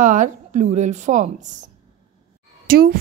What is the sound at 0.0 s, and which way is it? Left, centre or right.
A woman's voice, right.